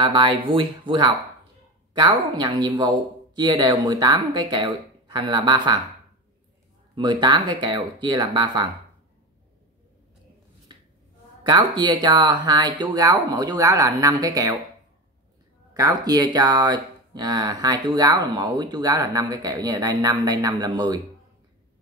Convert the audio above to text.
Bài vui vui học. Cáo nhận nhiệm vụ chia đều 18 cái kẹo thành là 3 phần. 18 cái kẹo chia làm 3 phần. Cáo chia cho hai chú gấu, mỗi chú gấu là 5 cái kẹo. Cáo chia cho hai chú gấu là mỗi chú gấu là 5 cái kẹo, như là đây 5, đây 5 là 10.